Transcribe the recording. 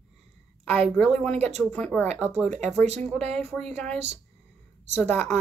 I really want to get to a point where I upload every single day for you guys so that